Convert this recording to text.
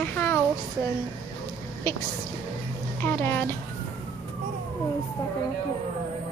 House and fix Adad.